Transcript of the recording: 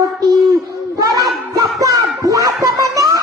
होती. स्वराज्याचा ध्यास म्हणे.